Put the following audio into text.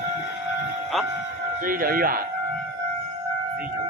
啊？是191吧？ 191。